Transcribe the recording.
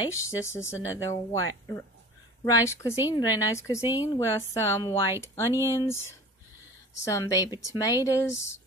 This is another white rice cuisine, Rennai's cuisine, with some white onions, some baby tomatoes,